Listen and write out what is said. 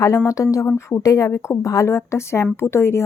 ভালো মতন যখন ফুটে যাবে খুব ভালো একটা শ্যাম্পু তৈরি।